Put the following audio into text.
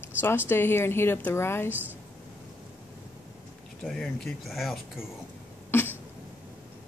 So I stay here and heat up the rice? Stay here and keep the house cool.